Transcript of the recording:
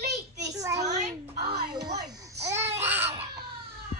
This time I won't.